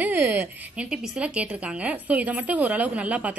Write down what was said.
என்டிபிசியில் கேட்டிருக்காங்க. ஸோ இதை மட்டும் ஓரளவுக்கு நல்லா பார்த்து.